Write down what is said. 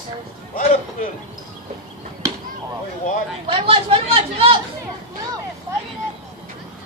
Right up the middle. Wait, watch. Wait, watch, wait, watch, look.